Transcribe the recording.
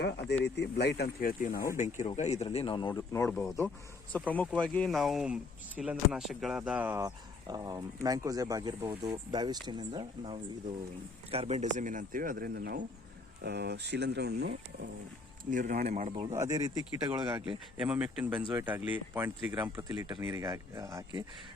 ಅದೇ ರೀತಿ ಬ್ಲೈಟ್ ಅಂತ ಹೇಳ್ತೀವಿ ನಾವು, ಬೆಂಕಿ ರೋಗ ಇದರಲ್ಲಿ ನಾವು ನೋಡಬಹುದು. ಸೊ ಪ್ರಮುಖವಾಗಿ ನಾವು ಶಿಲೀಂಧ್ರನಾಶಕಗಳಾದ ಮ್ಯಾಂಕೋಜೆಬ್ ಆಗಿರ್ಬೋದು, ಬ್ಯಾವಿಸ್ಟಿನಿಂದ ನಾವು ಇದು ಕಾರ್ಬೆಂಡಜಿಮಿನ್ ಅಂತೀವಿ, ಅದರಿಂದ ನಾವು ಶಿಲೀಂಧ್ರವನ್ನು ನಿರ್ವಹಣೆ ಮಾಡಬಹುದು. ಅದೇ ರೀತಿ ಕೀಟಗಳಿಗಾಗಲಿ ಎಮಮೆಕ್ಟಿನ್ ಬೆಂಜೋಯೇಟ್ ಆಗಲಿ 0.3 ಗ್ರಾಮ್ ಪ್ರತಿ ಲೀಟರ್ ನೀರಿಗೆ ಹಾಕಿ.